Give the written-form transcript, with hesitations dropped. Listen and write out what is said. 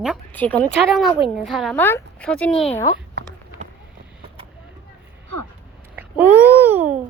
지금 촬영하고 있는 사람은 서진이에요. 오!